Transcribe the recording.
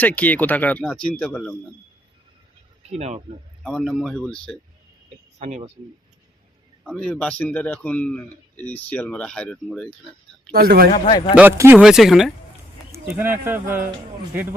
কে কোথাকার? না, চিনতে পারলাম না। কি নাম আপনার? আমার নাম মহিবুল শেখ। স্থানীয় বাসিন্দা? আমি বাসিন্দার এখন এই শিয়ালমারা হাইরোড মোড়ে এখানে থাকি। দাদা, কি হয়েছে এখানে? এখানে একটা ডেড।